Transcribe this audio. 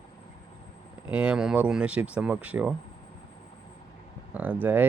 એમ અમારું નસીબ ચમકશે હો. જય.